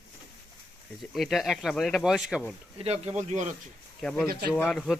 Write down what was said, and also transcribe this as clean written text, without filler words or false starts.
এই যে এটা এক নাম্বার, এটা বয়স কেমন? এটা কেবল জোয়ার হচ্ছে। কেবল জোয়ান।